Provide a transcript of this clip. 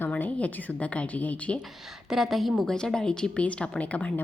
कामा नये याचीसुद्धा काळजी घ्यायची आहे. तर आता ही मुगाच्या डाळीची पेस्ट आपण एका भांड्यामध्ये.